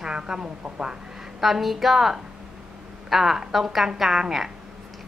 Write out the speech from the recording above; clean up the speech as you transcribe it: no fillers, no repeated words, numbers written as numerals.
ช้า9โมงกว่าๆตอนนี้ก็ ตรงกลางๆเนี่ย